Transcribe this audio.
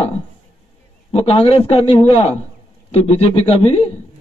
वो कांग्रेस का नहीं हुआ तो बीजेपी का भी।